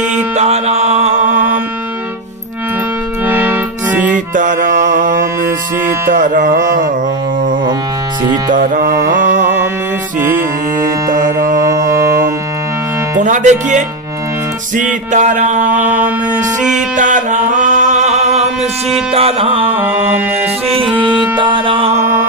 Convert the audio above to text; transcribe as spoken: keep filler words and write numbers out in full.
Sitaram Sitaram Sitaram Sitaram Sitaram. पुनः देखिए, सीताराम सीताराम सीताराम सीताराम।